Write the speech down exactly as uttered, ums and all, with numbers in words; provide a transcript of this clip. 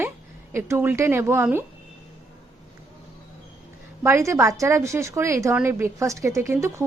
একটু উল্টে নেব আমি। বাড়িতে বাচ্চারা বিশেষ করে এই ধরনের ব্রেকফাস্ট খেতে কিন্তু খুব।